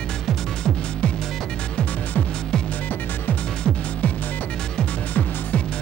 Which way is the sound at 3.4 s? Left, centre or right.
Left.